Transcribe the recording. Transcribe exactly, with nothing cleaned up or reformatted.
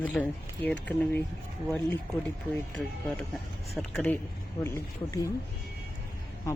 இதில் ஏற்கனவே வள்ளி கொடி போயிட்டுருக்கு பாருங்க, சர்க்கரை வள்ளி கொடி.